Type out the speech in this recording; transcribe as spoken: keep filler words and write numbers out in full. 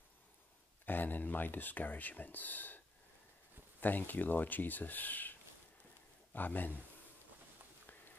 and in my discouragements. Thank you, Lord Jesus. Amen.